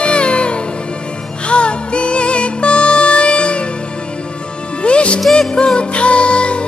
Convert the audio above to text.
হাতিয়ে কয় বৃষ্টি কোথায়?